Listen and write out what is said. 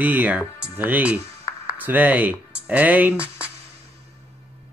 4, 3, 2, 1.